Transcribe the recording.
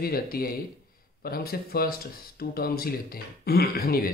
भी रहती है ये, पर हम सिर्फ first two terms ही लेते हैं। एनीवेज।